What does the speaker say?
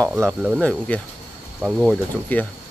Họ lợp lớn ở chỗ kia và ngồi được chỗ kia.